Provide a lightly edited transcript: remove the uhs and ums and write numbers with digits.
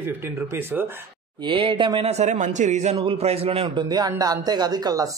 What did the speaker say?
15 rupees. ఏ item అయినా సరే మంచి రీజనబుల్ ప్రైస్లోనే ఉంటుంది. అండ్ అంతేకాదు ఇక్కడ లస్సీ.